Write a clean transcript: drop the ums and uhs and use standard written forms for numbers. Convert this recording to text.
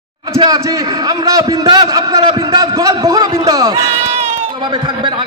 কাছে আছি, আমরা বিন্দাস, আপনারা বিন্দাস, গোয়ালপোখরও বিন্দাস। ভালোভাবে থাকবেন।